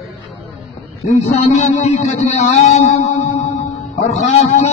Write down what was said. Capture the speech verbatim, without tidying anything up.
इंसानियत की कत्लेआम और खास।